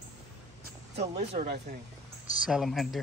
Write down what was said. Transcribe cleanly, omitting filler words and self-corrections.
It's a lizard, I think. Salamander.